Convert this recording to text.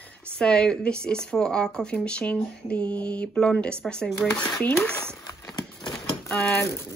So this is for our coffee machine, the blonde espresso roast beans.